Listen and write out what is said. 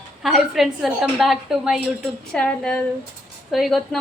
Hi friends, welcome back to my YouTube channel. So ಇವತ್ತು.